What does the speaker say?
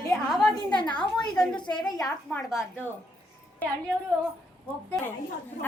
ಆವಾಗಿಂದ ನಾವು ಇದೊಂದು ಸೇವೆ ಯಾಕೆ ಮಾಡಬಾರ್ದು? ಹಳ್ಳಿಯವರು ಹೋಗ್ತೇವೆ.